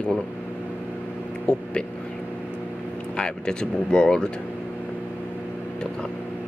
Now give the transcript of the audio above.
後のオッペ、 Irresistible World とか。